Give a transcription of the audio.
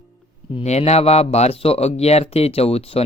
Nenava 1211થી 1400.